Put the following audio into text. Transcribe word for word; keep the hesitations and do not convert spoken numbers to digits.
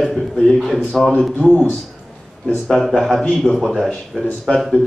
و یک انسان دوست نسبت به حبیب خودش و نسبت به.